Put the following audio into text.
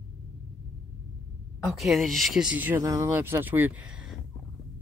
Okay, they just kiss each other on the lips. That's weird.